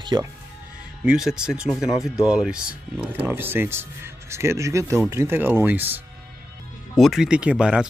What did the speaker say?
Aqui, ó. 1.799 dólares, 99 cents. Isso aqui é do gigantão, 30 galões. Outro item que é barato.